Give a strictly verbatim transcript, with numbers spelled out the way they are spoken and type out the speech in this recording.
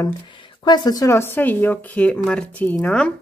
Questo ce l'ho sia io che Martina.